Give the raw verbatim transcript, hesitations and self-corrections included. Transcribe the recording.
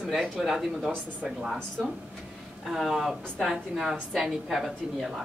Rekla, radimo dosta sa glasom. Stajati na sceni i pevati nije lako.